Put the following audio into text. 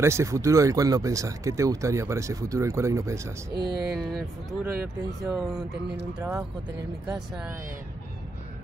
Para ese futuro del cual no pensás, ¿qué te gustaría para ese futuro del cual hoy no pensás? En el futuro yo pienso tener un trabajo, tener mi casa.